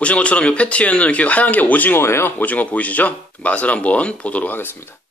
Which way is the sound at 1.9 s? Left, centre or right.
Left.